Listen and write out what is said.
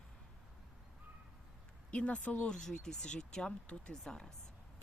І насолоджуйтесь життям тут і зараз.